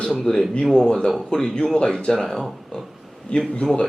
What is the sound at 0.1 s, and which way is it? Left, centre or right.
Speech, centre.